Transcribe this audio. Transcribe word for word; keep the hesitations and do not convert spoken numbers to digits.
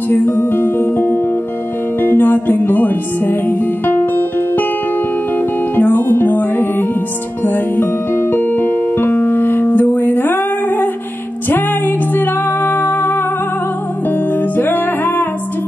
Two. Nothing more to say, no more ace to play. The winner takes it all, the loser has to.